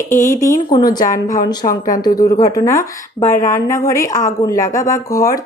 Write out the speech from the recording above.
এই দিন কোনো যানবাহন সংক্রান্ত দুর্ঘটনা বা রান্নাঘরে আগুন লাগা বা ঘর